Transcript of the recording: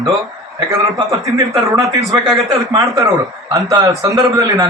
ಯಾಕಂದ್ರೆ ಪಾಪ ತಿಂದಿರ್ತಾರೆ, ಋಣ ತೀರ್ಸ್ಬೇಕಾಗತ್ತೆ, ಅದಕ್ಕೆ ಮಾಡ್ತಾರೆ ಅವರು. ಅಂತ ಸಂದರ್ಭದಲ್ಲಿ ನಾನು.